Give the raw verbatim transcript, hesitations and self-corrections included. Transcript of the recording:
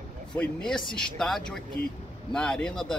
Foi nesse estádio aqui, na Arena da